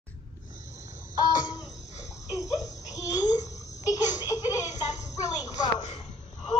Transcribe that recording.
Is this pee? Because if it is, that's really gross.